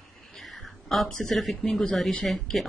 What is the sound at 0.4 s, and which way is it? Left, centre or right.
Speech, centre.